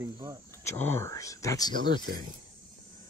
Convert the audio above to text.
Jars. That's the other thing.